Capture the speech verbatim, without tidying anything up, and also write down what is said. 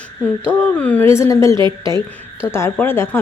তো রিজনেবল রেটটাই। তো তারপরে দেখো।